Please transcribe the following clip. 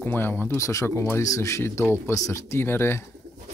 Cum i-am adus, așa cum am zis, sunt și două păsări tinere.